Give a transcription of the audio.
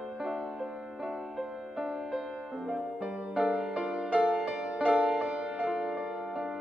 (no speech)